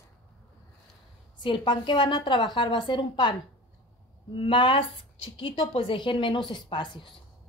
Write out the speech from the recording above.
Si el pan que van a trabajar va a ser un pan más chiquito, pues dejen menos espacios.